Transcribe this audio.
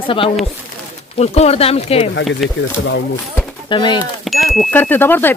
7.5. والكور ده عامل كام؟ حاجة زي كده 7.5. تمام. والكارت ده برضه.